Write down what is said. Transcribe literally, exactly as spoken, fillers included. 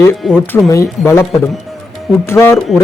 ஒற்றுமை பலப்படும். உற்றார்.